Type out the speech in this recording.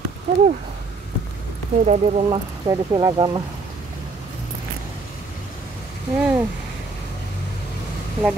Aduh, ini udah di rumah, udah di Villa Gama. Lagi.